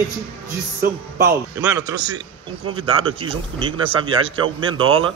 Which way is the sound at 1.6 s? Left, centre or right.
Centre.